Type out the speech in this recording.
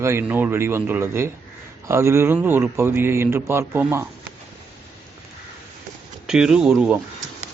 இந்நூல் வெளிவந்துள்ளது. அதிலிருந்து ஒரு பகுதியை இன்று பார்ப்போமா? திருவுருவம்.